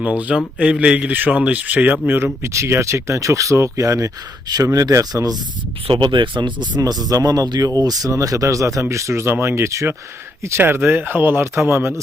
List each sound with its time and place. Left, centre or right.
0.0 s speech: right
2.4 s speech: right
4.5 s speech: right
7.1 s speech: right
10.6 s speech: right
11.5 s a man's voice: right